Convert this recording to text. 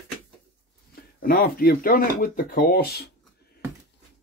And after you've done it with the coarse,